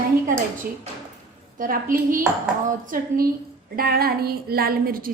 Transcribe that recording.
नाही करायची. तर आपली ही चटणी डाळ आणि लाल मिरची.